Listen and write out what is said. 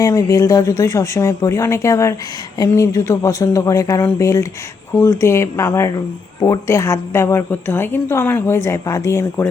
আমি বেল্ট দেওয়া জুতোই সবসময় পরি। অনেকে আবার এমনি জুতো পছন্দ করে, কারণ বেল্ট খুলতে আবার পরতে হাত ব্যবহার করতে হয়, কিন্তু আমার হয়ে যায়, পা দিয়ে আমি করে।